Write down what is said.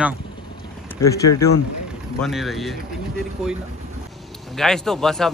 Stay tune बने रहिए। तेरी कोई ना। गाइस तो बस अब।